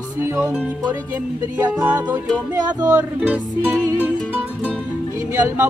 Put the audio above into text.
Y por ella embriagado yo me adormecí y mi alma.